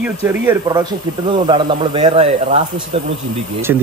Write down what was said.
ഈ ചെറിയൊരു പ്രൊഡക്ഷൻ കിട്ടുന്നത് കൊണ്ടാണ് നമ്മൾ വേറെ റാസിസത്തെ കുറിച്ച് ചിന്തിക്കുകയും.